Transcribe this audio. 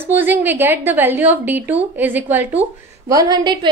Supposing we get the value of D2 is equal to 120.